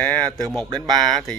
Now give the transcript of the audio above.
Từ 1 đến 3 thì.